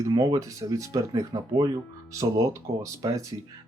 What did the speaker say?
Відмовитися від спиртних напоїв, солодкого, спецій.